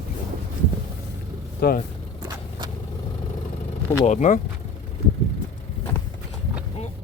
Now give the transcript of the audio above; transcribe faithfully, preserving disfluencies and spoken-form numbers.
Так. Холодна. Ну,